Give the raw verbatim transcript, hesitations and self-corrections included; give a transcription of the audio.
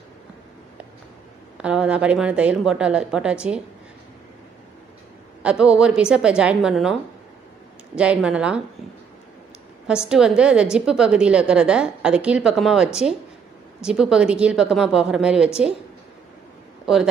அவ்வளோதான், படிமான தையலும் போட்டால போட்டாச்சு. அப்போ ஒவ்வொரு பீஸாக இப்போ ஜாயின் பண்ணணும். ஜாயின் பண்ணலாம். ஃபஸ்ட்டு வந்து அந்த ஜிப்பு பகுதியில் இருக்கிறத அதை கீழ்ப்பக்கமாக வச்சு, ஜிப்பு பகுதி கீழ்ப்பக்கமாக போகிற மாதிரி வச்சு ஒரு.